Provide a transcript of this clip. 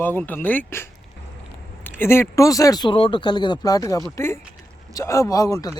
బాగుంటుంది. ఇది 2 sides road కలిగిన ప్లాట్ కాబట్టి చాలా బాగుంటుంది.